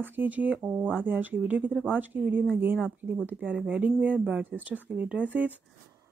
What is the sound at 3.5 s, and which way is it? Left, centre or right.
Speech, centre.